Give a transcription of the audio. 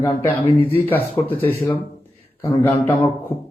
গানটা আমি নিজেই কাজ করতে চাইছিলাম, কারণ গানটা আমার খুব।